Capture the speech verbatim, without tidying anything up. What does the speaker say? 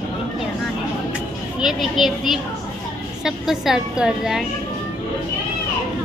यहाँ है। ये देखिए दीप सबको सर्व कर रहा है।